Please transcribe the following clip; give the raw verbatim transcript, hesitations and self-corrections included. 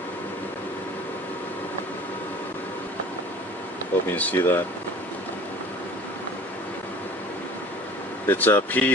Hope you can see that. It's a P.